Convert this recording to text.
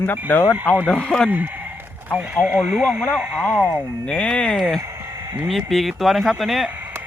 ครับเดินเอาเดิน เอาล่วงมาแล้วเอานี่ มีปีกอีกตัวนึงครับตัวนี้